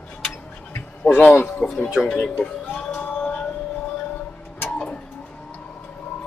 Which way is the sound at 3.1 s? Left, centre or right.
Left.